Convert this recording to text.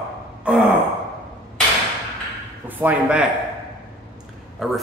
We're flying back. I